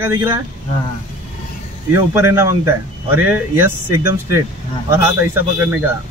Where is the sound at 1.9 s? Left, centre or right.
Centre.